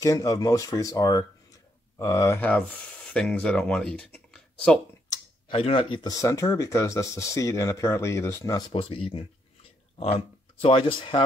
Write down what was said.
Skin of most fruits are have things I don't want to eat. So I do not eat the center because that's the seed, and apparently it is not supposed to be eaten. So I just have